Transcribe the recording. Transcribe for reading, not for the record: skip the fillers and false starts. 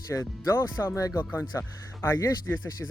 Do samego końca. A jeśli jesteście